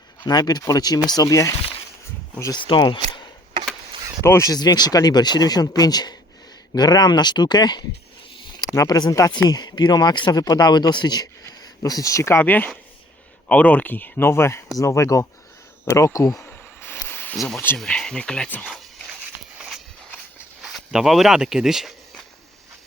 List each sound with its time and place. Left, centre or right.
0.3 s speech: left
1.2 s speech: left
2.5 s speech: left
4.2 s speech: left
4.4 s speech: left
8.7 s speech: left
9.0 s speech: left
9.5 s speech: left
12.3 s speech: left
16.8 s a sound: left
17.3 s speech: centre
18.7 s a sound: centre
19.5 s walk: centre
20.6 s speech: centre